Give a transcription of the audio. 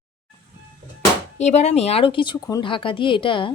এবার আমি আরও কিছুক্ষণ ঢাকা দিয়ে এটা